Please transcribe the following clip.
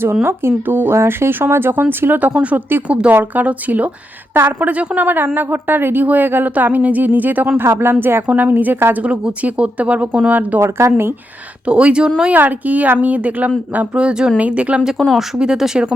জন্য। কিন্তু সেই সময় যখন ছিল তখন সত্যি খুব দরকারও ছিল। তারপরে যখন আমার রান্নাঘরটা রেডি হয়ে গেল, তো আমি নিজে নিজেই তখন ভাবলাম যে এখন আমি নিজের কাজগুলো গুছিয়ে করতে পারবো, কোনো আর দরকার নেই। তো ওই জন্যই আর কি আমি দেখলাম প্রয়োজন নেই, দেখলাম যে কোনো অসুবিধা তো সেরকম।